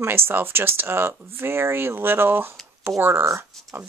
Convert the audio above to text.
Myself just a very little border of